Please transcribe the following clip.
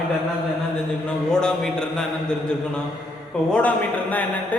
என்ன தெரிஞ்சுக்கணும், ஓடோமீட்டர்னா என்னன்னு தெரிஞ்சிருக்கணும். இப்போ ஓடோமீட்டர்னா என்னன்ட்டு.